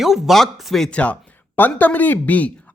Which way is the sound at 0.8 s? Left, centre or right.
Left.